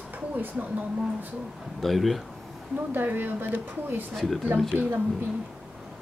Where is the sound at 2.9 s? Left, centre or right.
Right.